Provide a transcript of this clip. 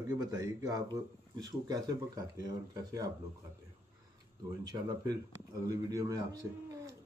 करके बताइए कि आप इसको कैसे पकाते हैं और कैसे आप लोग खाते हैं। तो इंशाल्लाह फिर अगली वीडियो में आपसे।